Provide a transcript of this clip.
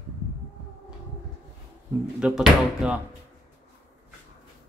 До потолка.